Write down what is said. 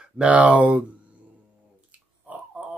Now,